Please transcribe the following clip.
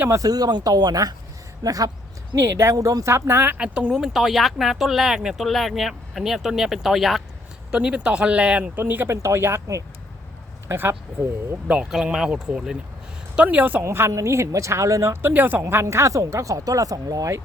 จะมาซื้อกับบางโตอะนะครับ นี่แดงอุดมทรัพย์นะอันตรงนู้นเป็นตอยักษ์นะ ต้นแรกเนี่ยต้นแรกเนี่ยอันเนี้ยต้นเนี้ยเป็นตอยักษ์ต้นนี้เป็นตอฮอลแลนด์ต้นนี้ก็เป็นตอยักษ์นี่ นะครับโอ้โหดอกกำลังมาโหดๆเลยเนี่ย ต้นเดียว2,000อันนี้เห็นเมื่อเช้าแล้วเนาะต้นเดียว2,000ค่าส่งก็ขอต้นละ200